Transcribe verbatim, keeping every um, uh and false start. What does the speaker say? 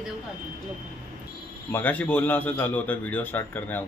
देऊ का अजून? मगाशी बोलणं असं चालू होतं व्हिडिओ स्टार्ट करण्या.